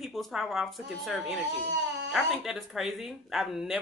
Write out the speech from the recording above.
People's power off to conserve energy. I think that is crazy. I've never